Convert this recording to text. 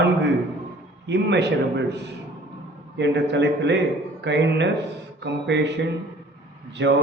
4 இம்மெஷரபிள்ஸ் என்ற தலைப்பிலே kindness, compassion,